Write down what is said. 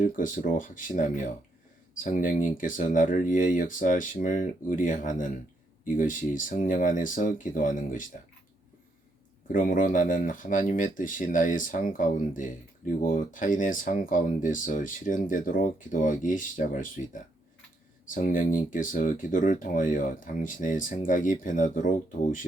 것으로 확신하며 성령님께서 나를 위해 역사하심을 의뢰하는 이것이 성령 안에서 기도하는 것이다. 그러므로 나는 하나님의 뜻이 나의 삶 가운데 그리고 타인의 삶 가운데서 실현되도록 기도하기 시작할 수 있다. 성령님께서 기도를 통하여 당신의 생각이 변하도록 도우실